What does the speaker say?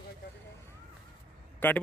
କାଟି।